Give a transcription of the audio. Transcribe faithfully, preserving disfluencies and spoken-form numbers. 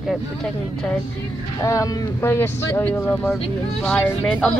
Okay, we're taking the turn. Um, let me just show you a little more of the environment of